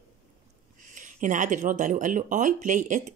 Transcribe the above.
هنا عادل رد عليه وقال له I play it.